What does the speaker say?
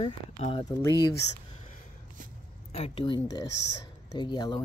The leaves are doing this. They're yellow.